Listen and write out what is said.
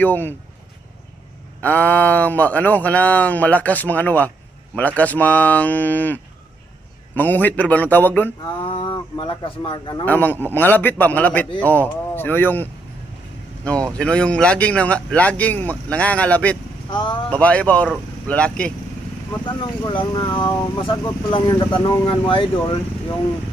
Yung ano kanang malakas mang ano ba? Malakas mang manguhit pero ba anong tawag doon? Ah, malakas mag ano. Ah, mga labit ba? Mga labit. Mga labit, Oh. oo. Sino yung no, sino yung laging nangangalabit? Ah, Babae ba or lalaki? Matanong ko lang na masagot ko lang yung katanungan mo, idol, yung